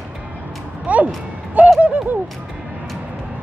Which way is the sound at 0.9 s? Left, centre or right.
Right.